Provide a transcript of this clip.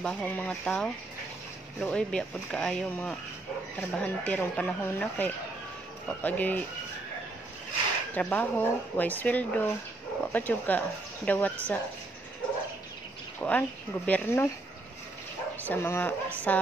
Trabahong mga tao. Luoy biya pud kaayo mga trabahante rong panahon na kay wa pa gyud trabaho, way sweldo, wa pa jud ka dawat sa kuan gobyerno sa mga.